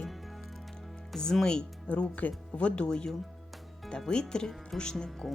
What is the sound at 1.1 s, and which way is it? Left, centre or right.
Speech, centre.